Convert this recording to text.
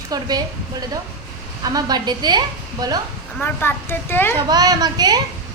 করবে বলে দাও। আমার বার্থডেতে বলো। আমার বার্থডেতে সবাই আমাকে।